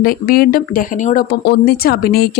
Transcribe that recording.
വീണ്ടും രഹനയോടൊപ്പം ഒന്നിച്ച് അഭിനയിക്കാൻ.